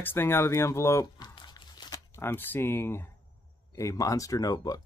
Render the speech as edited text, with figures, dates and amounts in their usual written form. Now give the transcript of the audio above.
Next thing out of the envelope, I'm seeing a monster notebook.